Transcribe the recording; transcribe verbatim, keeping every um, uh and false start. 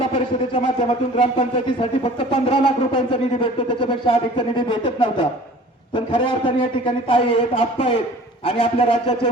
परिषदेच्या माध्यमातून ग्रामपंचायतीसाठी फक्त पंधरा लाख रुपयांचा निधी भेटतो, त्याच्यापेक्षा अधिकचा निधी भेटत नव्हता. पण खऱ्या अर्थाने या ठिकाणी ताई आहेत, आप्पा आहेत आणि आपल्या राज्याचे.